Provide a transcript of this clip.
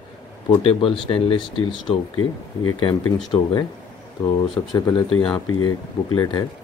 Portable stainless steel stove की। ये camping stove है। तो सबसे पहले तो यहाँ पे ये एक बुकलेट है।